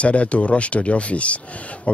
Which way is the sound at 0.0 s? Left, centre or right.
Left.